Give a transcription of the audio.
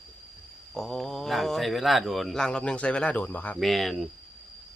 อ๋อ ล้างใช้เวลาโดน ล้างรอบหนึงใช้เวลาโดนบ่ครับ แมน